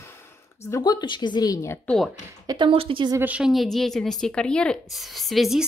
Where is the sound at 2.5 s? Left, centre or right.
Right.